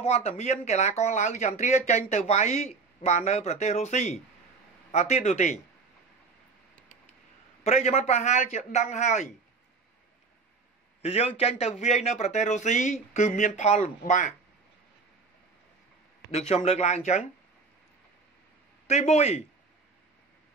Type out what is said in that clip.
វត្តមានកីឡាករឡាវចន្ទ្រាចេញទៅវាយបាទនៅប្រទេសរុស្ស៊ីទៀតនោះទេ។ ប្រិយមិត្តប្រហែលជាដឹងហើយ យើងចេញទៅវាយនៅប្រទេសរុស្ស៊ីគឺមានផលលំបាកដូចខ្ញុំលើកឡើងអញ្ចឹង។ ទី1។